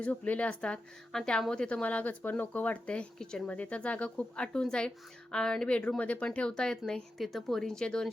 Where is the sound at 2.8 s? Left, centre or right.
Left.